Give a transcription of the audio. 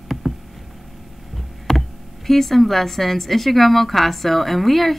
Peace and blessings. It's your girl Mokoso, and we are